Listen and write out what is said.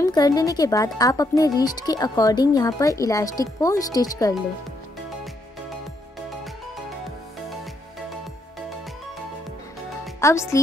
कर लेने के बाद आप अपने रिस्ट के अकॉर्डिंग यहाँ पर इलास्टिक को स्टिच कर लें। अब स्लीव।